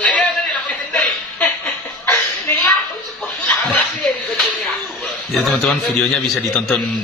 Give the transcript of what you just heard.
Jadi teman-teman, videonya bisa ditonton.